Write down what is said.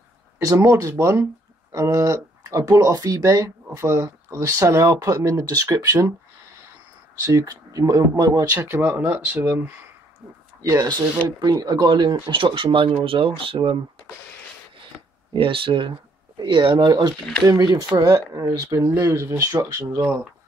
It's a modded one, and I bought it off eBay, off a seller. I'll put them in the description, so you might want to check him out on that. So yeah, so if I bring, I got a little instruction manual as well. So yeah, and I've been reading through it, and there's been loads of instructions. Oh.